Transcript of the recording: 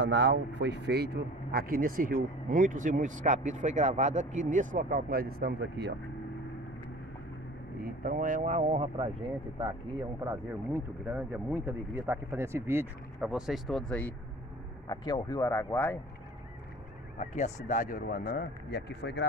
Pantanal foi feito aqui nesse rio. Muitos e muitos capítulos foi gravado aqui nesse local que nós estamos aqui, ó. Então é uma honra pra gente estar aqui, é um prazer muito grande, é muita alegria estar aqui fazendo esse vídeo para vocês todos aí. Aqui é o Rio Araguaia, aqui é a cidade de Aruanã e aqui foi gravado.